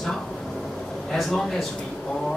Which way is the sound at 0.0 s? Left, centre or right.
Centre.